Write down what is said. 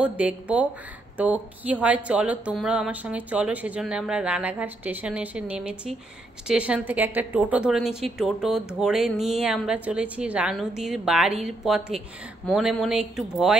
দেখবো তো কি হয়, চলো তোমরাও আমার সঙ্গে চলো। সেজন্য আমরা রানাঘাট স্টেশনে এসে নেমেছি। স্টেশন থেকে একটা টোটো ধরে নিয়েছি। টোটো ধরে নিয়ে আমরা চলেছি রানুদির বাড়ির পথে। মনে মনে একটু ভয়।